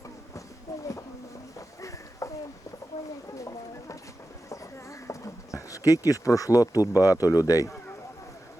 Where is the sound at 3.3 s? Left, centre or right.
Left.